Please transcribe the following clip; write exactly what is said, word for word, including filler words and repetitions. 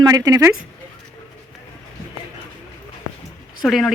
ಮಾಡಿರ್ತೀನಿ friends. Studio ನೋಡಿ.